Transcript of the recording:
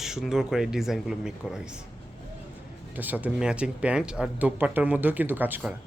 সুন্দর করে এই ডিজাইনগুলো মেক করা হয়েছে। এটার সাথে ম্যাচিং প্যান্ট আর দোপাট্টার মধ্যেও কিন্তু কাজ করা।